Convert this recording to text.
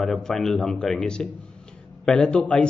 Final हम करेंगे इसे। पहले तो आई।